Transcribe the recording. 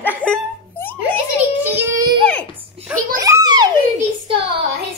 Isn't he cute? He wants to be a movie star. His